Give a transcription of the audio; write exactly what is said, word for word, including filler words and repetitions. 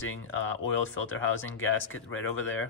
Uh, oil filter housing gasket right over there.